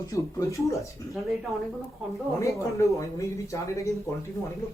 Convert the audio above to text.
প্রচুর প্রচুর আছে। তাহলে এটা অনেকগুলো খণ্ড অনেক খণ্ড। উনি যদি চান এটা কিন্তু কন্টিনিউ অনেকগুলো।